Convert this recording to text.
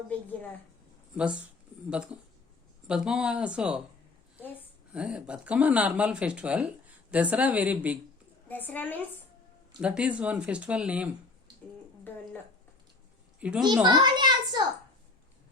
Big na. Bus Bathukamma also. Yes. Bathukamma normal festival. Dasara very big. Dasara means? That is one festival name. Don't know. You don't know? Deepavali also.